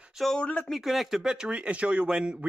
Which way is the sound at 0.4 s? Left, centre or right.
Left.